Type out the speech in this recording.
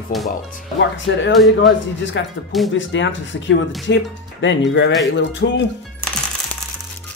Volts. Like I said earlier, guys, you just have to pull this down to secure the tip. Then you grab out your little tool.